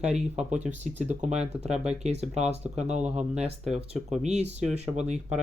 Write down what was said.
А потім всі ці документи треба, які я зібрала з ендокринологом, нести в цю комісію, щоб вони їх